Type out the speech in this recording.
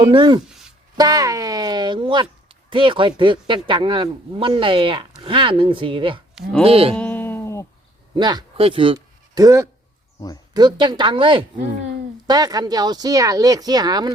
หนึ่งแต่งวดที่ข่อยถึกจังๆอะมันใน514เด้ โอ้ นะ เคยถือ ถึก โอ้ย ถึกจังๆเลย แต่คันจะเอาเสียเลขเสียหามัน